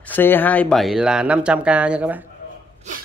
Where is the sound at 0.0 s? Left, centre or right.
Centre.